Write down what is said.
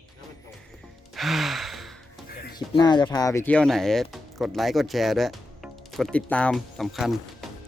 คลิปหน้าจะพาไปเที่ยวไหน กดไลค์กดแชร์ด้วย กดติดตามสำคัญ